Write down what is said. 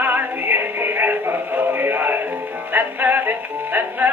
Yes, he has got stony eyes. That service.